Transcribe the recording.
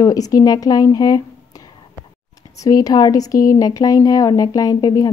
जो इसकी neck line है, स्वीट हार्ट इसकी नेक लाइन है और नेक लाइन पे भी हम।